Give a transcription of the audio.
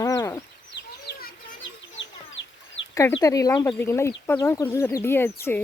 கட்டுத்தறியெல்லாம் பார்த்திங்கன்னா இப்போ தான் கொஞ்சம் ரெடி ஆச்சு.